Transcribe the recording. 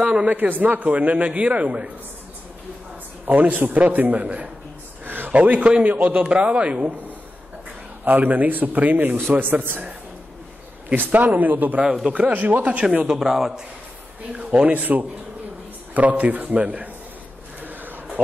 Stalno neke znakove, ne negiraju me. Oni su protiv mene. A ovi koji mi odobravaju, ali me nisu primili u svoje srce. I stalno mi odobravaju. Do kraja života će mi odobravati. Oni su protiv mene.